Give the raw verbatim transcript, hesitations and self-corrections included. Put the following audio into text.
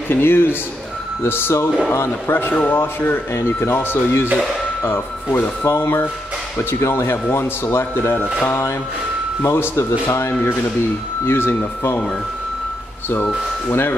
You can use the soap on the pressure washer, and you can also use it uh, for the foamer, but you can only have one selected at a time. Most of the time you're gonna be using the foamer. So whenever